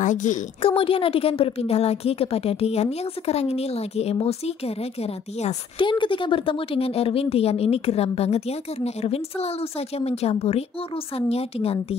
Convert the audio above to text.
Lagi. Kemudian adegan berpindah lagi kepada Dean yang sekarang ini lagi emosi gara-gara Tias. Dan ketika bertemu dengan Erwin, Dean ini geram banget ya karena Erwin selalu saja mencampuri urusannya dengan Tias.